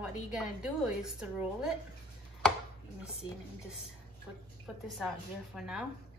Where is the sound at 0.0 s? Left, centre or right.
Centre.